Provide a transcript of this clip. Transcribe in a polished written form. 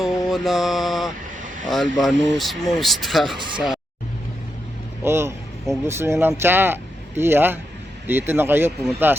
Sola, Albanus Mustasa. Oh, kung gusto niyo ng tsa, tea, dito na kayo pumunta.